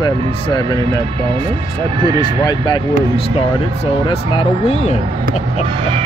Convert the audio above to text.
77 in that bonus. That put us right back where we started, so that's not a win.